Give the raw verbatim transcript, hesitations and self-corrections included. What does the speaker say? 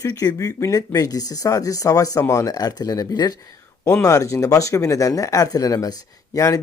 Türkiye Büyük Millet Meclisi sadece savaş zamanı ertelenebilir. Onun haricinde başka bir nedenle ertelenemez. Yani.